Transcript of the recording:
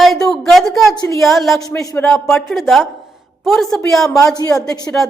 ಇದು ಗದಗ ಜಿಲ್ಲೆಯ ಲಕ್ಷ್ಮೇಶ್ವರ ಪಟ್ಟಣದ ಪುರಸಭೆಯ ಮಾಜಿ ಅಧ್ಯಕ್ಷರಾದ.